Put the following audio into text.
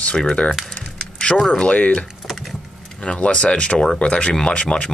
Sweet right there. Shorter blade, you know, less edge to work with. Actually, much, much,